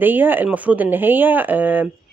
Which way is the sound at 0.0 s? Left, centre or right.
Right.